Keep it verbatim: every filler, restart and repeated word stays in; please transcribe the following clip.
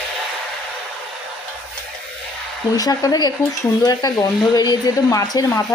পুঁই শাকটা থেকে খুব সুন্দর একটা গন্ধ বেরিয়েছে, তো মাছের মাথা।